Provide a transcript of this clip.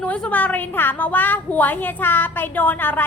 นุ้ยสุมารินถามมาว่าหัวเฮียชาไปโดนอะไร